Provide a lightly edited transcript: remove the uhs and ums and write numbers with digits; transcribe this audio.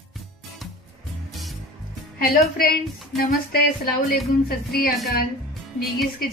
Hello friends, नमस्ते, अस्सलाम वालेकुम, सत श्री अकाल। नीगीज़।